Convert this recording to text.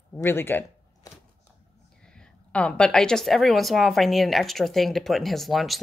Really good. But I just, every once in a while, if I need an extra thing to put in his lunch,